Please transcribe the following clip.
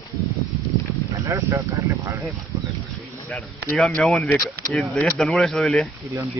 ಎಲ್ಲರೂ ಸಹಕಾರನೇ ಭಾಳ. ಈಗ ಮೇವು ಒಂದು ಬೇಕು. ಇದು ಎಷ್ಟು ದನಗಳು ಎಷ್ಟು ಇಲ್ಲಿ? ಇಲ್ಲಿ ಒಂದು.